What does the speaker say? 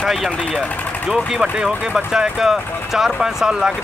سکھائی جاندی ہے، جو کہ وڈے ہو کے بچہ اک 4-5 سال لگ۔